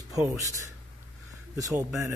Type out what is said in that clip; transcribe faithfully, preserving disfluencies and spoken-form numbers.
Post, this whole bent.